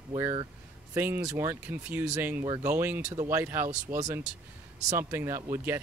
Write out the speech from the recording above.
where things weren't confusing, where going to the White House wasn't something that would get